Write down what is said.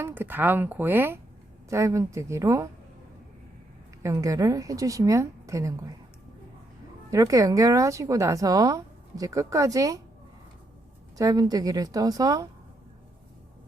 그 다음 코에 짧은뜨기로 연결을 해주시면 되는 거예요. 이렇게 연결을 하시고 나서 이제 끝까지 짧은뜨기를 떠서.